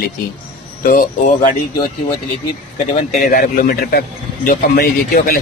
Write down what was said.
थी। तो वो गाड़ी जो थी वो चली थी करीबन 13,000 किलोमीटर तक, जो कंपनी दी थी वो।